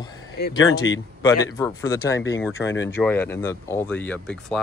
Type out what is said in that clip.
Guaranteed, but for the time being, we're trying to enjoy it, and all the big flowers.